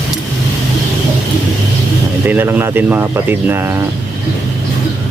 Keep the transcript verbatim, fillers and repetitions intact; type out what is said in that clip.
Hintayin na lang natin, mga kapatid, na.